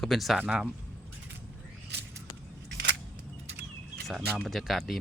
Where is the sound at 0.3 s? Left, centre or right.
Centre.